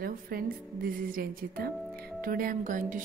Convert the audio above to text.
Hello friends, this is Renjitha. Today I am going to